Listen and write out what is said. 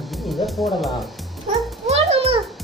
இதை போடலாம். போடுமா.